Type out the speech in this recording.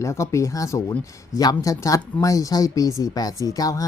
แล้วก็ปี 50 ย้ำชัดๆ ไม่ใช่ปี 48 49